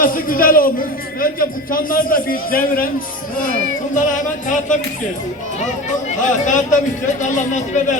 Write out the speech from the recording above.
Burası güzel olmuş. Önce bu çanları da bir deviren, bunları hemen tahta biçeceğiz. Ha, tahta biçeceğiz. Allah nasip eder.